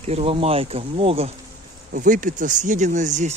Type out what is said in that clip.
Первомайка. Много выпито, съедено здесь.